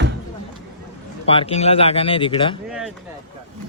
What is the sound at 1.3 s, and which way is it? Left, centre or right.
Speech, centre.